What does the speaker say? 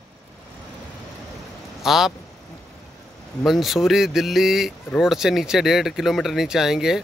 आप मंसूरी दिल्ली रोड से नीचे 1.5 किलोमीटर नीचे आएंगे।